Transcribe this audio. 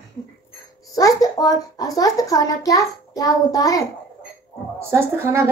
स्वस्थ और अस्वस्थ खाना क्या क्या होता है? स्वस्थ खाना।